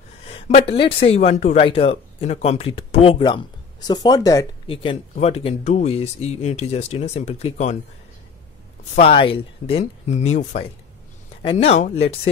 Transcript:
But let's say you want to write a complete program. So for that, what you can do is you need to just simply click on file, then new file. And now let's say